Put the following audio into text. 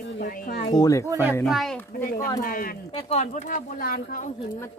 ภูเหล็กไฟเนาะ แต่ก่อนผู้เฒ่าโบราณเขาเอาหินมา